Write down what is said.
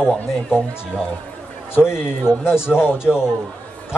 往内攻击哦，所以我们那时候就。